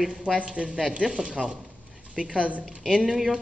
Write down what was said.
Request is that difficult, because in New York.